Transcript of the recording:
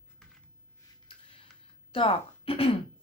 Так.